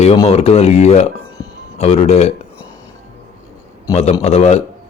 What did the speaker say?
ദൈവം അവർക്ക് നൽകിയ അവരുടെ മതം അഥവാ